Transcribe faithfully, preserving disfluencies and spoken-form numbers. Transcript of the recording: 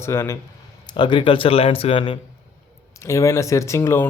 కానీ, agriculture lands కానీ ఏవైనా సెర్చింగ్లో.